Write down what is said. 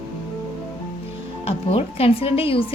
അപ്പോൾ കൺസീലറിന്റെ യൂസേജ്.